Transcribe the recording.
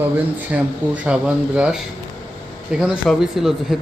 পাবেন শ্যাম্পু, সাবান, ব্রাশ, এখানে সবই ছিল।